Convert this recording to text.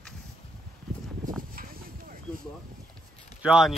Good luck. John,